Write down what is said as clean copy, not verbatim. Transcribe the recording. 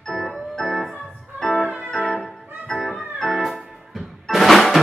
(no speech)